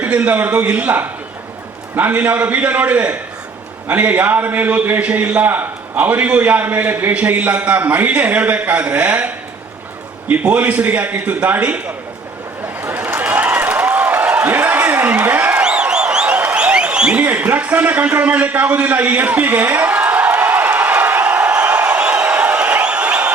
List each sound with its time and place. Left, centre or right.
0.0 s a man's voice: right
10.6 s a man's voice: right
12.6 s a sound: right
15.6 s applause: centre
17.3 s a man's voice: right
21.6 s a sound: centre